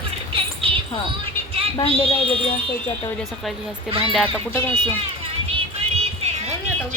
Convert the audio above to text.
हां, भांडे राहिले घासायचे आता, उद्या सकाळी घासते भांडे, आता कुठं घासू?